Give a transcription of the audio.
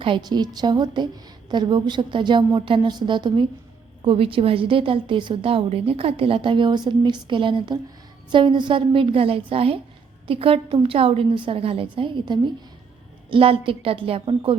खायची इच्छा होते. तर बघू शकता, ज्या मोठ्यांनासुद्धा तुम्ही कोबीची भाजी देताल ते सुद्धा आवडीने खातील. आता व्यवस्थित मिक्स केल्यानंतर चवीनुसार मीठ घालायचं आहे, तिखट तुमच्या आवडीनुसार घालायचं आहे. इथं मी लाल तिखटातली आपण कोबी.